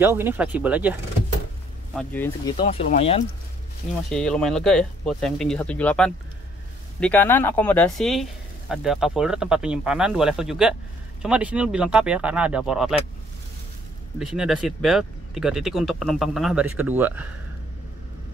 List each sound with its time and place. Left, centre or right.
0.0 s speech: centre
2.0 s speech: centre
4.1 s speech: centre
14.2 s speech: centre